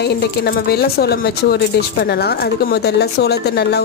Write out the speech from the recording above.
இன்றைக்கி நம்ம வெள்ளை சோளம் வச்சு ஒரு டிஷ் பண்ணலாம். அதுக்கு முதல்ல சோளத்தை நல்லா